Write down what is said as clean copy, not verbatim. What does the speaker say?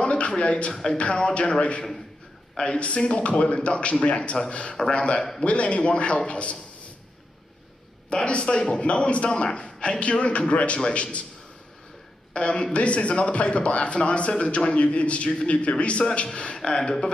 Going to create a power generation, a single coil induction reactor around that. Will anyone help us? That is stable. No one's done that. Hank Uren, congratulations. This is another paper by Afanasiev at the Joint Institute for Nuclear Research and